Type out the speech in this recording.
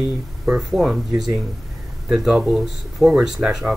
Performed using the double forward slash.